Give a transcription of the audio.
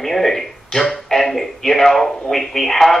Community. Yep. And, you know, we have